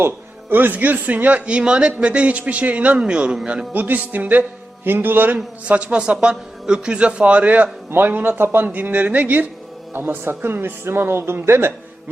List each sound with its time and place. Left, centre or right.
0.5 s speech: right
5.6 s speech: right
7.9 s speech: right